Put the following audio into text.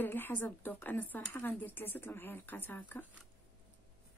على حسب الذوق. أنا الصراحة غندير 3 المعالق هكا.